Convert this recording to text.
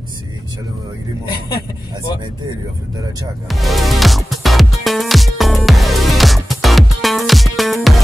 Sí, ya lo iremos al cementerio a ofrendar a Chaca.